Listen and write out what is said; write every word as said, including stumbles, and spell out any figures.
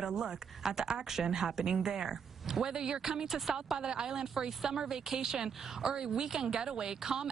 A look at the action happening there. Whether you're coming to South Padre Island for a summer vacation or a weekend getaway, Calm